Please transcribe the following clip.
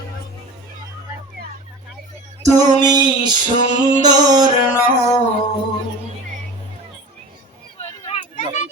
তুমি সুন্দর নও।